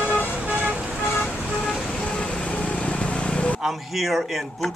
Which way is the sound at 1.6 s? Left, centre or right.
Centre.